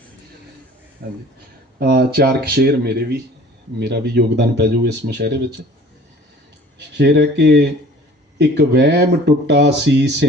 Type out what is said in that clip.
ہاں جی، چار کو شعر میرے وی، میرا وی یوگدان پے جاؤ اس مشاعرے وچ۔ شعر ہے کہ اک وہم ٹٹا سی۔